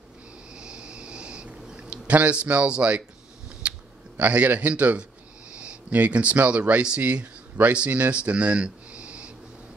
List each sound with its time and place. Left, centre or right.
0.6 s a sound: centre
3.6 s typing: right
4.2 s a man's voice: right